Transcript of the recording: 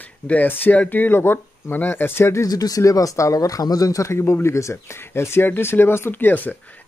এতিয়া SCERTৰ লগত, মানে SCERTৰ যিটো চিলেবাছ, তাৰ লগত সামঞ্জস্য থাকিব বুলি কৈছে। SCERTৰ চিলেবাছটোত কি আছে?